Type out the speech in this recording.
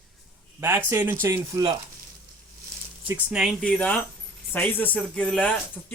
Back சைடும் chain ஃபுல்லாக. 690 தான். சைஸஸ் இருக்குது இதில். 50.